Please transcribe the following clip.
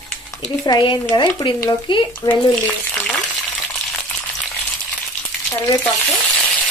ఇది ఫ్రై అయింది కదా, ఇప్పుడు ఇందులోకి వెల్లుల్లి వేసుకుందాం, కరివేపాకు.